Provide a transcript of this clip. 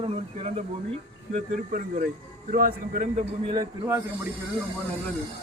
நூல் பிறந்த பூமி இந்த திருப்பெருந்துறை. திருவாசகம் பிறந்த பூமியில் திருவாசகம் படிக்கிறது ரொம்ப நல்லது.